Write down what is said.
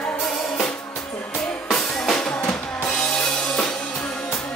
เธอคิดถึงฉันบ้างไหม